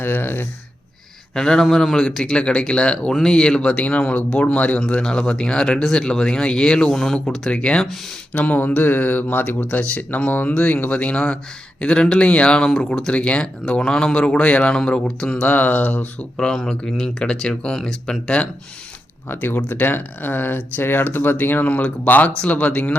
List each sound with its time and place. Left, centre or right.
0.0 s speech: left
1.3 s speech: centre
8.3 s speech: left
14.8 s speech: centre
15.4 s speech: left
16.4 s speech: centre
19.3 s speech: left